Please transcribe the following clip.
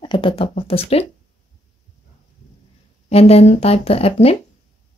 at the top of the screen. And then type the app name.